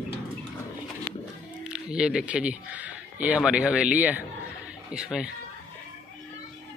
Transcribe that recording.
ये देखिए जी, ये हमारी हवेली है। इसमें।